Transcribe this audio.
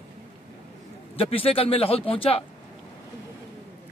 जब पिछले कल मैं लाहौल पहुंचा।